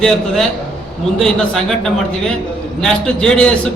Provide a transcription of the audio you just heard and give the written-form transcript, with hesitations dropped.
ಇರ್ತದೆ. ಮುಂದೆ ಇನ್ನೂ ಸಂಘಟನೆ ಮಾಡ್ತೀವಿ. Next JDS.